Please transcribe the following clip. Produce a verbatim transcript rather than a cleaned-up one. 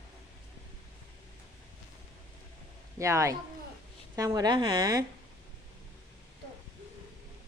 Rồi. Xong rồi đó hả?